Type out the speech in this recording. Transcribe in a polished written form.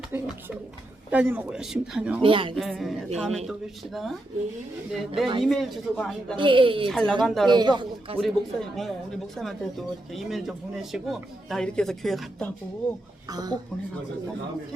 따님하고 열심히 다녀. 네, 알겠습니다. 네. 다음에 또 뵙시다. 네, 내 이메일 주소가 아니다. 예. 잘 나간다 그래서 예, 한국 가서. 우리 목사님한테도 이렇게 이메일 좀 보내시고 나 이렇게 해서 교회 갔다고 꼭 보내라고.